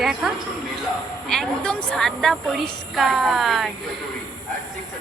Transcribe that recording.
দেখো, একদম সাদা পরিষ্কার।